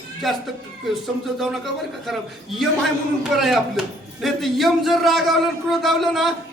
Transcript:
जास्त समजत जाऊ नका बरं का, खराब. यम आहे म्हणून बरं आहे आपलं, नाही तर यम जर रागावलं, क्रोधावलं ना.